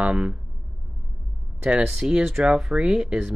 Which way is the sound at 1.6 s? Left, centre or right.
Right.